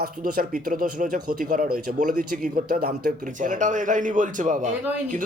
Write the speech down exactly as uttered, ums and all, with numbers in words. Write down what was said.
বাস্তুদোষ আর পিতৃদোষ রয়েছে, ক্ষতি করা রয়েছে। বলে দিচ্ছি কি করতে হয়, ধামতে কৃপা। ছেলেটাও এগাইনি বলছে বাবা, এগোয়নি। কিন্তু।